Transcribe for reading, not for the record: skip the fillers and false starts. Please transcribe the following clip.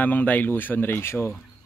Tamang dilution ratio.